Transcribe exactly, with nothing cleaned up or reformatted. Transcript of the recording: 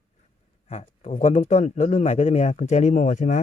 อ่ะอุปกรณ์เบื้องต้นรถรุ่นใหม่ก็จะมีกุญแจรีโมทใช่ไหม